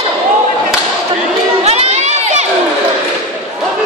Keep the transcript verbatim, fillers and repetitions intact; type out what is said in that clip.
Voilà, allez.